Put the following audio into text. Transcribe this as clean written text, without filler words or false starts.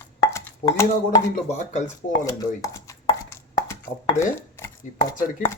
పుదీనా కూడా దీంట్లో బాగా కలిసిపోవాలండి. అప్పుడే ఈ పచ్చడికి.